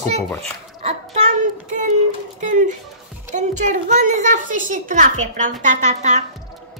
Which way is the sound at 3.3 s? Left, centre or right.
Centre.